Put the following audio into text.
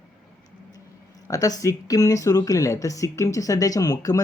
आता सिक्कीमने सुरू केलेलं आहे. तर सिक्कीमचे सध्याचे मुख्यमंत्री.